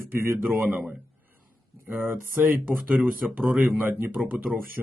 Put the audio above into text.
FPV-дронами. Цей, повторюся, прорив на Дніпропетровщину.